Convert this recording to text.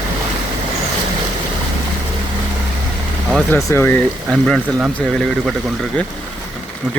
அவசர சேவை ஆம்புலன்ஸ் எல்லாம் சேவையில் ஈடுபட்டு கொண்டிருக்கு.